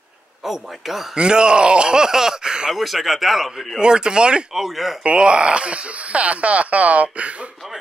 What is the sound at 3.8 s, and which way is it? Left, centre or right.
Speech, centre.